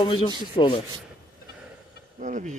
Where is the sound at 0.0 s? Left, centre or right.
Centre.